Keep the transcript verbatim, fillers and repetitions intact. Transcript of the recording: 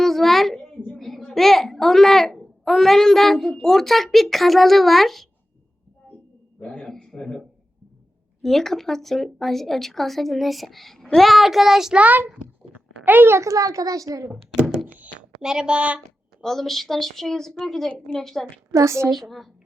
Var ve onlar onların da ortak bir kanalı var. Niye kapattın? Açık kalsaydı neyse. Ve arkadaşlar, en yakın arkadaşlarım. Merhaba. Oğlum, ışıktan hiçbir şey gözükmüyor ki de güneşten. Nasıl? Güneş, ha.